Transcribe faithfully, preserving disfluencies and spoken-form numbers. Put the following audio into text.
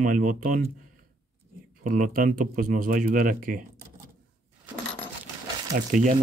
El botón, por lo tanto pues nos va a ayudar a que a que ya no.